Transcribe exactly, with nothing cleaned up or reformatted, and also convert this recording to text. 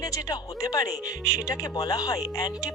যেটা হতে পারে সেটাকে বলা হয় অ্যান্টি।